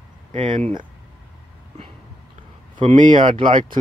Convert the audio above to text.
And for me, I'd like to